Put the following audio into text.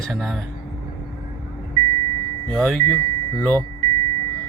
આવે. જો આવી ગયું લો.